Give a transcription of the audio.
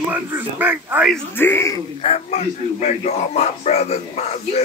Much respect, Ice-T, and much respect to all my brothers, my sisters.